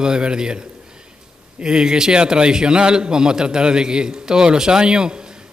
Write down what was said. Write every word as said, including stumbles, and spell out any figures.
De Verdier. Eh, que sea tradicional, vamos a tratar de que todos los años.